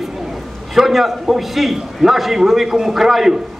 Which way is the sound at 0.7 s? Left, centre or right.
Centre.